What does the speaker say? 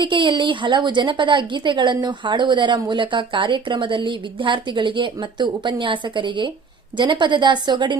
ವೇದಿಕೆಯಲ್ಲಿ ಹಲವು ಜನಪದ ಗೀತೆಗಳನ್ನು ಹಾಡುವುದರ ಮೂಲಕ ಕಾರ್ಯಕ್ರಮದಲ್ಲಿ ವಿದ್ಯಾರ್ಥಿಗಳಿಗೆ ಮತ್ತು ಉಪನ್ಯಾಸಕರಿಗೆ ಜನಪದದ ಸೊಗಡಿನ.